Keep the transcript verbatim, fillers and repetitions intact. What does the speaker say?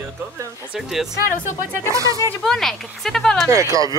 Eu tô vendo, com certeza. Cara, o seu pode ser até uma casinha de boneca. O que você tá falando aí? É, Calvin,